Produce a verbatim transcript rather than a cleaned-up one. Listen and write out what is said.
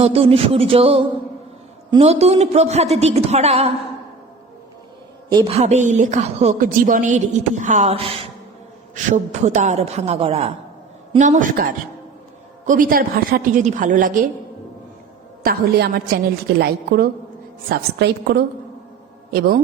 নতুন সূর্য, নতুন প্রভাত দিক ধরা, এভাবেই লেখা হোক জীবনের ইতিহাস, সভ্যতার ভাঙা গড়া। নমস্কার। কবিতার ভাষাটি যদি ভালো লাগে তাহলে আমার চ্যানেলটিকে লাইক করো, সাবস্ক্রাইব করো এবং।